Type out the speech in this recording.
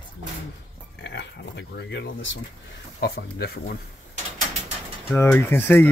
Yeah, I don't think we're gonna get it on this one. I'll find a different one. So you can see.